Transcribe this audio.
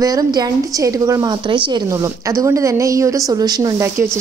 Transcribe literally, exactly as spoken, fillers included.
വെറും രണ്ട് ചേരുവകൾ മാത്രമേ ചേരുന്നുള്ളൂ. അതുകൊണ്ട് തന്നെ ഈ ഒരു സൊല്യൂഷൻ ഉണ്ടാക്കി വെച്ച